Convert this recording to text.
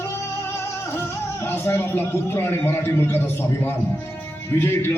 मासाहेब आपला पुत्र आणि मराठी मुलकाचा स्वाभिमान विजयी टिळक.